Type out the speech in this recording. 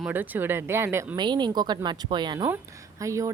చూడండి. And main ఇంకొకటి మర్చిపోయాను, అయ్యో.